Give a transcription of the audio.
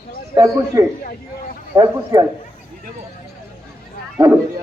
21-21। Hello.